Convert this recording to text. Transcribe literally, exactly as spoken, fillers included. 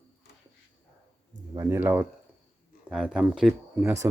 วันนี้เรา ถ่ายทำคลิปเนื้อส้ม